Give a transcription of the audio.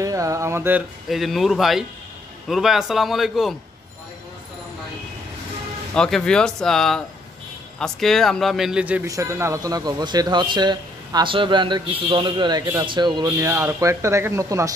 আমাদের এই যে নূর ভাই, নূর ভাই আসসালামু আলাইকুম। ওকে ভিউয়ার্স, আজকে আমরা মেনলি যে বিষয়টা নিয়ে আলোচনা করব সেটা হচ্ছে আশয় ব্র্যান্ডের কিছু জনপ্রিয় র্যাকেট আছে, ওগুলো নিয়ে। আর কয়েকটা র্যাকেট নতুন আসছে।